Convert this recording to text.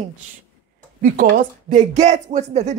Because they get wetin they take.